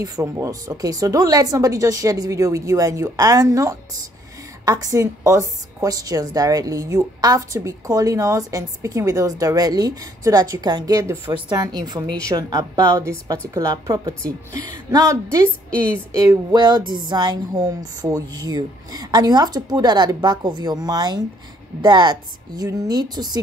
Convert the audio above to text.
From us. Okay, so don't let somebody just share this video with you and you are not asking us questions directly. You have to be calling us and speaking with us directly so that you can get the first-hand information about this particular property. Now, this is a well-designed home for you, and you have to put that at the back of your mind that you need to see.